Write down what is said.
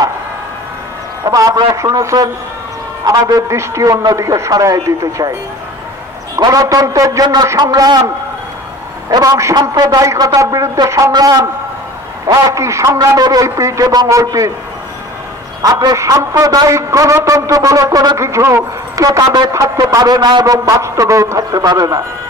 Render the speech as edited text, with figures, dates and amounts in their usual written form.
এবং আপনারা শুনেছেন, আমাদের দৃষ্টি অন্যদিকে সরাই দিতে চাই। গণতন্ত্রের জন্য সংগ্রাম এবং সাম্প্রদায়িকতার বিরুদ্ধে সংগ্রাম একই সংগ্রামের এই পিঠ এবং ওই পিঠ। আপনি সাম্প্রদায়িক গণতন্ত্র বলে কোনো কিছু কেতাবে থাকতে পারে না এবং বাস্তবেও থাকতে পারে না।